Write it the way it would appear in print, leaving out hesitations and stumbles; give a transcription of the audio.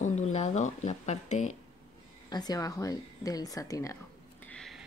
Ondulado la parte hacia abajo del satinado.